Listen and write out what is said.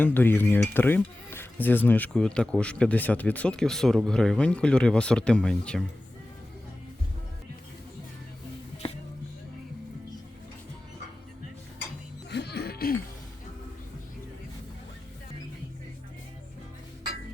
Дорівнює 3. Зі знижкою також 50%, 40 гривень, кольори в асортименті.